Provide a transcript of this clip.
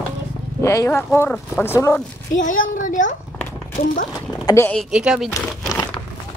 Ya ayo hakor, pagsulod. Ihayang ra diyo. Tumba. Ade ikaw.